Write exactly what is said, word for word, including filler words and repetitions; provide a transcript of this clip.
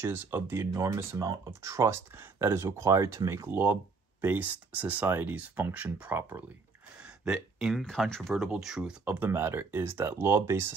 Of the enormous amount of trust that is required to make law-based societies function properly. The incontrovertible truth of the matter is that law-based